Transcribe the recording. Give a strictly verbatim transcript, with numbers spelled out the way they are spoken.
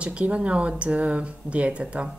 Očekivanja od djeteta.